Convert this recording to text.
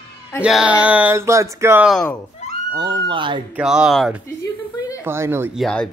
Yes, let's go. Oh my god. Did you complete it? Finally. Yeah, I